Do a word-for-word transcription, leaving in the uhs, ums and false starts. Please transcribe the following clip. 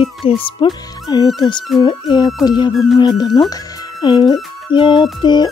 তেজপুৰ আৰু তেজপুৰৰ এয়া কলীয়াভোমোৰা দলং আৰু ইয়াতে।